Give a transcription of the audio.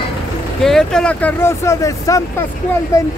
Que esta es la carroza de San Pascual.